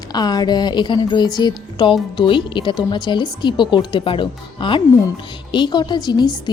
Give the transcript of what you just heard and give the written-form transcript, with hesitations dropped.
আর এখানে রয়েছে টক দই, এটা তোমরা চাইলে স্কিপও করতে পারো, আর নুন। এই কটা জিনিস।